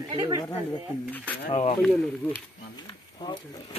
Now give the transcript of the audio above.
ಕೊಯ್ಯಲ್ಲೂರಿಗೂ.